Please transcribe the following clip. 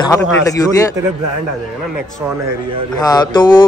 यहाँ पे प्लेट लगी होती है, तेरा ब्रांड आ जाएगा ना, नेक्सॉन हैरियर। हाँ तो वो।